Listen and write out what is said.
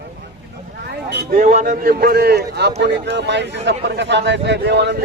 देवानंद लिंबोरे, आपण इथं माहिती संपर्क साधायचा आहे. देवानंद.